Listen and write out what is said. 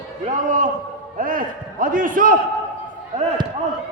Bravo. Evet. Hadi Yusuf. Evet al.